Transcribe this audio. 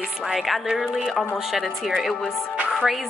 Like, I literally almost shed a tear. It was crazy.